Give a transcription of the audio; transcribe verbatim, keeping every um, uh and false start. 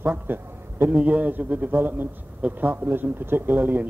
Factor in the years of the development of capitalism, particularly in